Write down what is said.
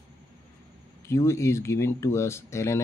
Q is given to us ln.